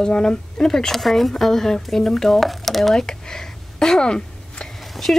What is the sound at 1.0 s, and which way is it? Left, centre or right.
Speech, centre.